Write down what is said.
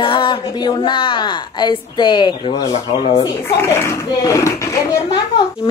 Vi una, Arriba de la jaula, a ver. Sí, son de mi hermano.